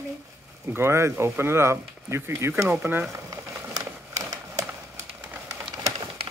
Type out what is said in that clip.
Go ahead, open it up. You can open it.